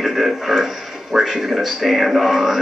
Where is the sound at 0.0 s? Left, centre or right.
Centre.